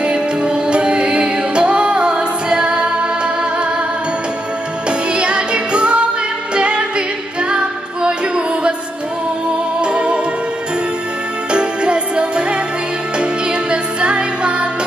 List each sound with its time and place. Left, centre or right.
0.0 s music: right
4.8 s music: right
9.8 s music: right
11.5 s music: right